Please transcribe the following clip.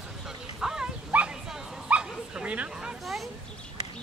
All right. Karina?